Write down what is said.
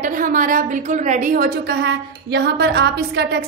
Batter हमारा बिल्कुल ready हो चुका है। यहाँ पर आप इसका